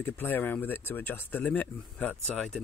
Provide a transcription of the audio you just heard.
We could play around with it to adjust the limit, but I didn't.